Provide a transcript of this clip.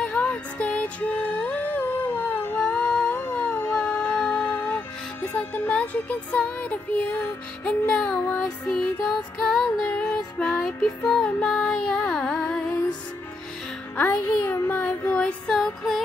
Heart stay true. Oh, oh, oh, oh. Just like the magic inside of you. And now I see those colors right before my eyes. I hear my voice so clear.